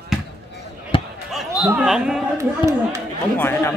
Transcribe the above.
Bóng ngoài 25.